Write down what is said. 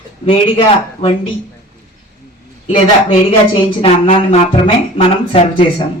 వేడిగా వండి లేదా వేడిగా చేయించిన అన్నాన్ని మాత్రమే మనం సర్వ్ చేసాము.